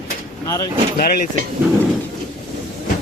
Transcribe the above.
नारळीचं.